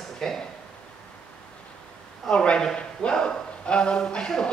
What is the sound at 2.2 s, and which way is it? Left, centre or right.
Speech, left.